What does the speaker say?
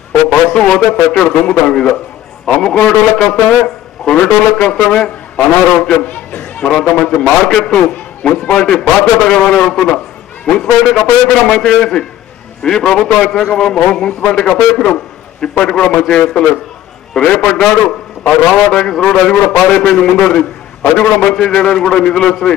ఓ bus పోతే తట్టెడు దుమ్ము దాని మీద. అమ్ముకునేటోళ్ళకి కష్టమే, కొనేటోళ్ళకి కష్టమే, అనారోగ్యం. మరి అంత మంచి మార్కెట్ మున్సిపాలిటీ బాధ్యత కదా అని అడుగుతున్నా. మున్సిపాలిటీకి అప్పచెప్పినాం మంచిగా చేసి, ఈ ప్రభుత్వం వచ్చినాక మనం మున్సిపాలిటీకి అప్పచెప్పినాం, ఇప్పటికి కూడా మంచిగా చేస్తలేరు. రేపటి నాడు ఆ రామా టాకీస్ రోడ్ అది కూడా పాడైపోయింది ముందరిది, అది కూడా మంచిగా చేయడానికి కూడా నిధులు వచ్చినాయి.